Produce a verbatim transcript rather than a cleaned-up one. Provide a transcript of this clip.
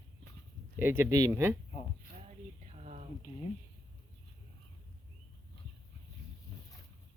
এই যে ডিম, হ্যাঁ। ডিম।